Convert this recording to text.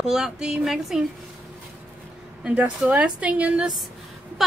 Pull out the magazine. And that's the last thing in this box.